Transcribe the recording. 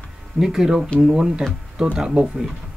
នេះគឺរកចំនួនតែ total box វា។